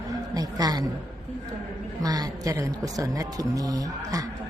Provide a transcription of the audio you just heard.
ในการ มาเจริญกุศลณถิ่นนี้ค่ะ